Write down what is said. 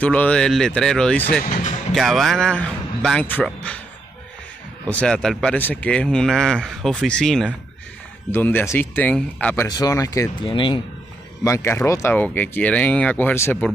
Título del letrero dice Cabana Bankrupt. O sea, tal parece que es una oficina donde asisten a personas que tienen bancarrota o que quieren acogerse por